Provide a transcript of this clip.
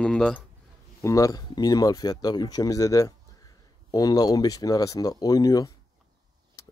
Bandında bunlar minimal fiyatlar. Ülkemizde de 10 ile 15 bin arasında oynuyor.